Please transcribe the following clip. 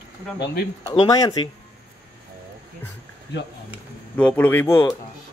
Bang Bim. Lumayan sih. Ya ampun. 20.000.